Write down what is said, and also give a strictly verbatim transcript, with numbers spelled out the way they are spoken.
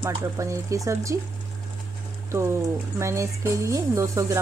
मटर पनीर की सब्ज़ी। तो मैंने इसके लिए दो सौ ग्राम।